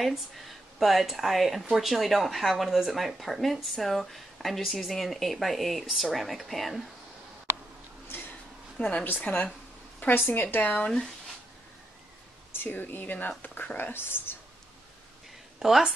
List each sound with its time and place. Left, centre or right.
0.0 s speech: centre
8.1 s a sound: left
8.7 s a woman's voice: left
9.2 s speech: left
10.9 s speech: centre
12.5 s speech: left
15.6 s speech: centre